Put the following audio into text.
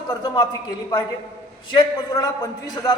कर्जमाफी केली पाहिजे. शेतमजुराला 25,000.